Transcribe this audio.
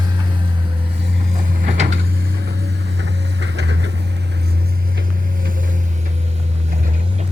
(no speech)